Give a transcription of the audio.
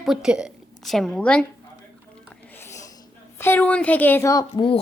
보트 제목은 새로운 세계에서.